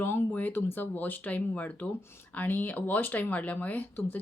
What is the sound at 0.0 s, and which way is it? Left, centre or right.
Speech, left.